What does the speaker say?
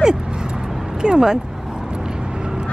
Come on.